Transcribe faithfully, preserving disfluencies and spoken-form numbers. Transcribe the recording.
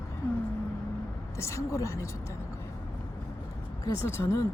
음. 근데 상고를 안 해줬다는 거예요. 그래서 저는.